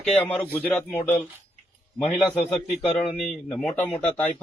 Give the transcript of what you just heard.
કે અમારું ગુજરાત મોડલ મહિલા સશક્તિકરણની મોટા મોટા તાઇફા.